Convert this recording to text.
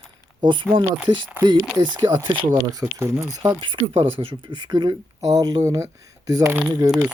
Osmanlı ateş değil, eski ateş olarak satıyorum ben. Ha, püskül parası. Şu püskülü ağırlığını, dizaynını görüyorsunuz.